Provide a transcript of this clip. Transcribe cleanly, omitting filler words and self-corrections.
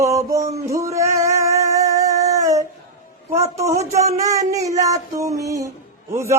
বন্ধুরে, কত জনে নিলা তুমি।